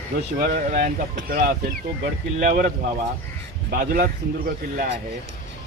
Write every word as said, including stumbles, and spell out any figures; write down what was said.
जो शिवरायांचा पुतळा असेल तो गडकिल्ल्यावरच व्हावा. बाजूलाच सिंधुदुर्ग किल्ला आहे.